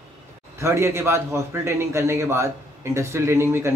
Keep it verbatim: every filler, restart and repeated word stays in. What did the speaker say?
Third year के बाद hospital training करने के बाद इंडस्ट्रियल ट्रेनिंग भी करनी।